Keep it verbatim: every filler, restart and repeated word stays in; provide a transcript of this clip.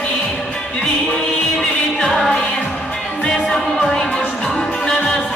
Відлітає, не забуваймо, ждуть на нас.